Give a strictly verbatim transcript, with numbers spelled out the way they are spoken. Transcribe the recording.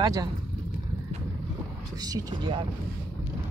O sítio de água.